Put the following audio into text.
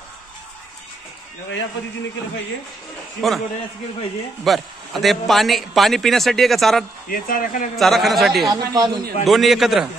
या पद्धतीने केलं पाहिजे. हो ना. असं केलं पाहिजे. बर, आता हे पाणी पाणी पिण्यासाठी आहे का चारा? हे चारा खाण्यासाठी. चारा खाण्यासाठी आहे. दोन्ही एकत्र.